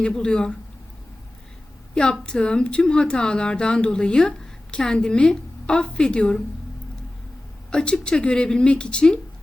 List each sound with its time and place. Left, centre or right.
0.0 s speech: centre
2.2 s speech: centre
7.7 s speech: centre